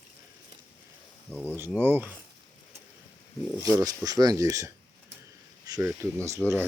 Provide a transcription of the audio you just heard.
А ось знов. Ну, зараз пошвендіюся, що я тут назбираю.